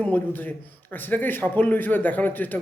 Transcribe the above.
মজবুত হয়েছে, আর সেটাকেই সাফল্য হিসেবে দেখানোর চেষ্টা।